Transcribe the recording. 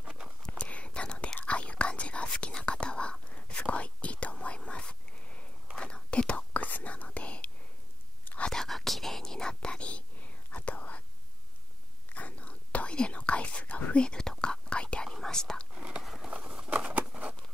なので、ああいう感じが好きな方はすごいいいと思います。デトックスなので肌が綺麗になったり、あとはトイレの回数が増えるとか書いてありました。